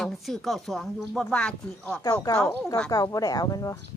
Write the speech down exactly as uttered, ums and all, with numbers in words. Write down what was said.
ซื้อเก้าสองอยู่บ่ว่าสิออก เก้าเก้าเก้าเก้าบ่ได้เอาแมันบ่